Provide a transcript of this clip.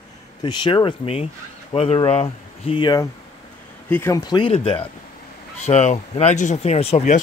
to share with me whether he completed that. So, and I just think to myself yesterday.